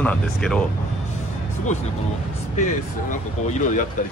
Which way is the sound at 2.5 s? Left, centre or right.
Left.